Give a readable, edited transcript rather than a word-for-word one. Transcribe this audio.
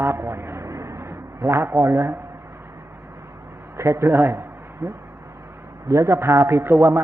ก่อน ลาก่อนเลย เข็ดเลย เดี๋ยวจะพาผิดตัวมา